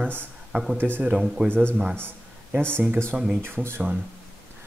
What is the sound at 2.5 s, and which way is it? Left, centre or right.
Speech, right.